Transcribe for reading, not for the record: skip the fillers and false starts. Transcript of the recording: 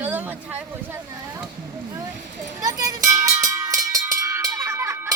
여러분 잘 보셨나요? 구독해주세요.